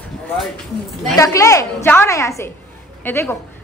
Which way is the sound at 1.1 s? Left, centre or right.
Centre.